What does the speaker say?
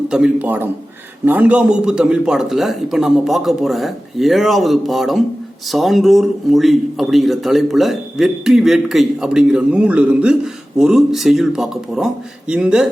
தமிழ் பாடம். நான்காம் வகுப்பு தமிழ் பாடத்தில் இப்போ நம்ம பார்க்க போகிற ஏழாவது பாடம் சான்றோர் மொழி அப்படிங்கிற தலைப்பில் வெற்றி வேட்கை அப்படிங்கிற நூலிலிருந்து ஒரு செய்யுள் பார்க்க போகிறோம். இந்த